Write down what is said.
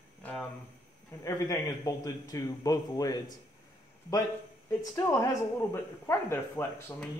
And everything is bolted to both lids, but it still has a little bit, quite a bit of flex. I mean,